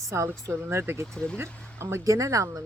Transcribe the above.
Sağlık sorunları da getirebilir. Ama genel anlamda.